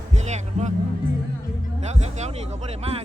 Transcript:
เที่ยแรกกันบ่ แถวนี้ก็บ่ได้มา